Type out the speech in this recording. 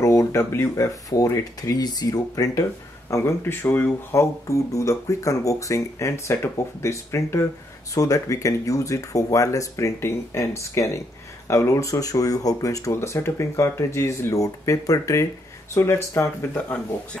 Pro WF4830 printer. I'm going to show you how to do the quick unboxing and setup of this printer so that we can use it for wireless printing and scanning. I will also show you how to install the setup ink cartridges, load paper tray. So let's start with the unboxing.